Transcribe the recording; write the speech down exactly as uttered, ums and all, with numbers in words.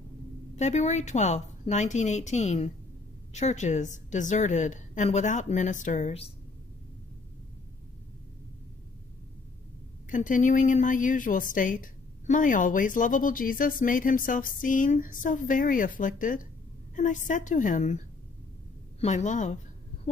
February twelfth, nineteen eighteen. Churches deserted and without ministers. Continuing in my usual state, my always lovable Jesus made himself seen so very afflicted, and I said to him, My love,